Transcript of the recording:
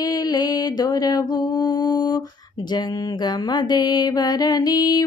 దొరవు, జంగమ దేవర.